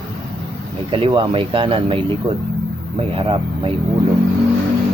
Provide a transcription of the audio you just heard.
May kaliwa, may kanan, may likod, may harap, may ulo.